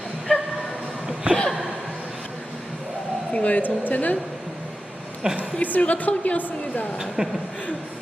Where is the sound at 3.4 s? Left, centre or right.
Left.